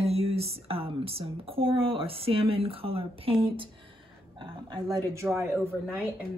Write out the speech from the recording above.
Use some coral or salmon color paint. I let it dry overnight and